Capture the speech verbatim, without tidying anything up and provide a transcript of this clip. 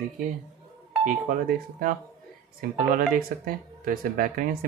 देखिए पीक वाला देख सकते हैं आप, सिंपल वाला देख सकते हैं। तो इसे बैक करेंगे।